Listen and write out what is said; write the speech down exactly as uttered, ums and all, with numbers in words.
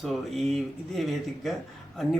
So ఈ ఇదే వేదికగా అన్ని.